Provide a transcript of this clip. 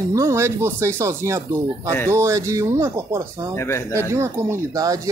Não é de vocês sozinha a dor. A dor é de uma corporação, é de uma comunidade.